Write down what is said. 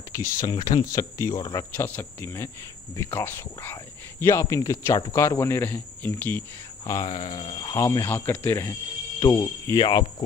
की संगठन शक्ति और रक्षा शक्ति में विकास हो रहा है। या आप इनके चाटुकार बने रहें, इनकी हाँ में हाँ करते रहें, तो ये आपको।